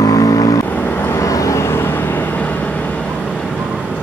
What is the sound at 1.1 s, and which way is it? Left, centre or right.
Vehicle, left.